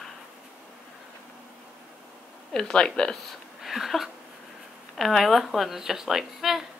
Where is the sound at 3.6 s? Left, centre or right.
Centre.